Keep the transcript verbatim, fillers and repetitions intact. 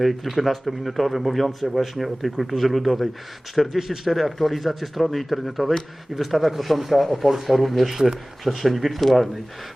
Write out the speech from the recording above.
Kilkunastominutowe, mówiące właśnie o tej kulturze ludowej. czterdzieści cztery aktualizacje strony internetowej i wystawa Kroszonka Opolska również w przestrzeni wirtualnej.